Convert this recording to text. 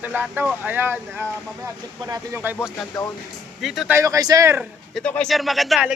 Lahat to. Ayan, mamaya check pa natin yung kay boss nandoon. Dito tayo kay sir. Ito kay sir maganda.